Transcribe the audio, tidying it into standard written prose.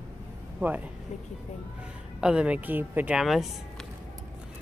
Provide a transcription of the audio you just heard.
What? Mickey thing. Oh, the Mickey pajamas.